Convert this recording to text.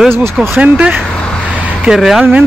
Entonces busco gente que realmente